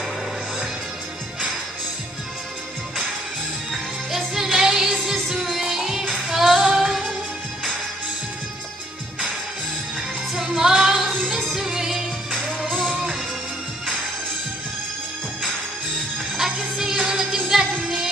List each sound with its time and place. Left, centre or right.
3.7 s music: centre
10.3 s music: centre
12.3 s music: centre
12.9 s music: centre
16.3 s music: centre